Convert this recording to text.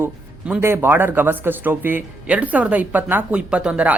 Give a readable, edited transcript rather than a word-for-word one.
ಮುಂದೆ border Gavaskar trophy, 2024-21ರ.